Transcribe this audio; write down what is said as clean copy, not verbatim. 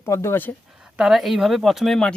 পদ্ম গাছের, তারা এইভাবে প্রথমে মাটি।